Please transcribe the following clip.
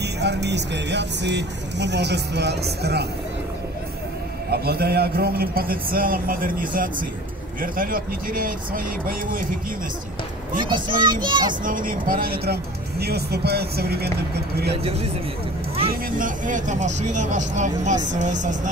Армейской авиации множества стран. Обладая огромным потенциалом модернизации, вертолет не теряет своей боевой эффективности и по своим основным параметрам не уступает современным конкурентам. Именно эта машина вошла в массовое сознание.